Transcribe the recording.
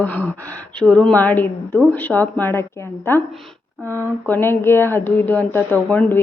ಶುರು ಮಾಡಿದ್ದು ಶಾಪ್ ಮಾಡೋಕ್ಕೆ ಅಂತ. ಕೊನೆಗೆ ಅದು ಇದು ಅಂತ ತೊಗೊಂಡ್ವಿ.